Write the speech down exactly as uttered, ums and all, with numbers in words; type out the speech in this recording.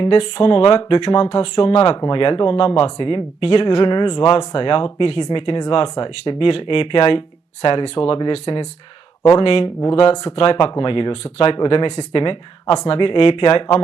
Son olarak dokümantasyonlar aklıma geldi. Ondan bahsedeyim. Bir ürününüz varsa yahut bir hizmetiniz varsa, işte bir A P I servisi olabilirsiniz. Örneğin burada Stripe aklıma geliyor. Stripe ödeme sistemi aslında bir A P I ama